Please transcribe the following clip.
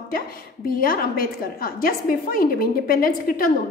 B.R. Ambedkar. Just before independence കിട്ടുന്നു.